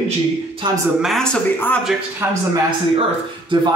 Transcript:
G times the mass of the object times the mass of the Earth divided